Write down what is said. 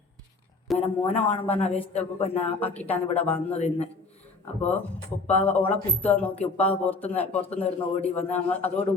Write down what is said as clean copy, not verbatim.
അങ്ങനെ മോനെ വേണം പറഞ്ഞ അപേക്ഷിച്ച് പിന്നെ ആക്കിയിട്ടാണ് ഇവിടെ വന്നത് ഇന്ന്. അപ്പോൾ ഉപ്പ ഓളെ കുത്താൻ നോക്കി, ഉപ്പ പുറത്തുനിന്ന് വരുന്ന ഓടി വന്ന് അതോട്.